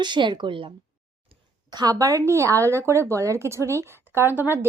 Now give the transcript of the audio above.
Share করলাম। খাবার নিয়ে আলাদা করে বলার কিছু নেই, কারণ তোমরা।